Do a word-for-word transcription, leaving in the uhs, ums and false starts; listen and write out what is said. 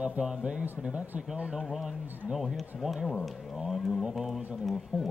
Left on base for New Mexico, no runs, no hits, one error on your Lobos, and there were four.